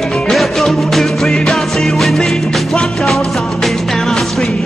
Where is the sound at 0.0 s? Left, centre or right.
Centre.